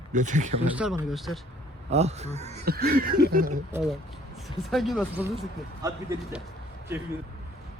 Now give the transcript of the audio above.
Göte kemer. Göster bana, göster. Al. Al. Sen gülme, sıfırını sıktın. Hadi bir de bize. Çevir.